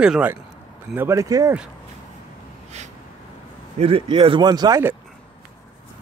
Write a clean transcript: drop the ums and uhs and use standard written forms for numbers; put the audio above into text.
Isn't right. But nobody cares. It's one-sided.